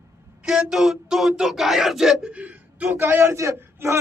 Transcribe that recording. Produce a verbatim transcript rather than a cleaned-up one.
કે તું તું તું કાયર છે, તું કાયર છે. ના.